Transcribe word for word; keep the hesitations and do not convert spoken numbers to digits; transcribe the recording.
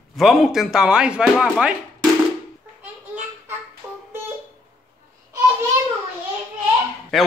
Vamos tentar mais? Vai lá, vai. É o